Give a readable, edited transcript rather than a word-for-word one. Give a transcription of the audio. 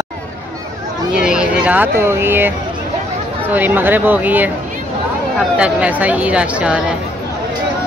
ये देखिए रात हो गई है, सॉरी मगरिब हो गई है, अब तक वैसा ही रश आ रहा है।